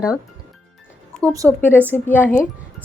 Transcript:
आहोत. खूप सोपी रेसिपी आहे.